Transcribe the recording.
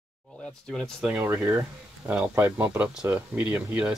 While that's doing its thing over here, I'll probably bump it up to medium heat, I